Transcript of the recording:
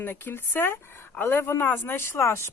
Кільце, але вона знайшла.